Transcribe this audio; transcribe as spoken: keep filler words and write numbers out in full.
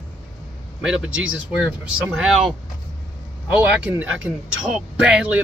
Made up a Jesus where somehow, oh, I can I can talk badly.